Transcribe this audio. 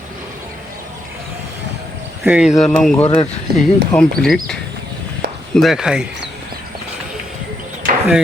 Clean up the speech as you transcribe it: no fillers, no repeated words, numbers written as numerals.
এই জলম ঘরের কমপ্লিট দেখাই।